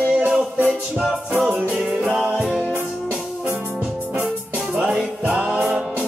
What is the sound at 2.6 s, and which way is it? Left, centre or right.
Music, right.